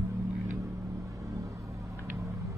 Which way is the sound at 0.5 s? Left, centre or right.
Right.